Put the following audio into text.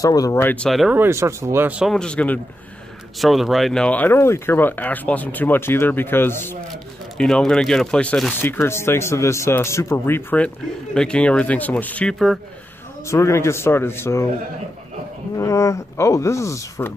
Start with the right side. Everybody starts with the left, so I'm just going to start with the right now. I don't really care about Ash Blossom too much either because, you know, I'm going to get a playset of Secrets thanks to this super reprint, making everything so much cheaper. So we're going to get started. So, oh, this is for